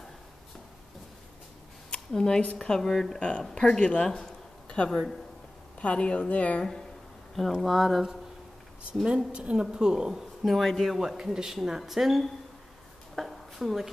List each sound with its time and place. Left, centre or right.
1.9 s a sound: centre
2.5 s speech: centre
3.2 s speech: left
5.8 s speech: left
7.6 s speech: centre
9.0 s a woman's voice: centre
13.2 s a sound: centre
13.6 s speech: centre